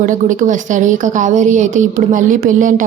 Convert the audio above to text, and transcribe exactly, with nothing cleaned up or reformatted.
కూడా గుడికి వస్తారు. ఇక కావేరి అయితే ఇప్పుడు మళ్ళీ పెళ్ళి.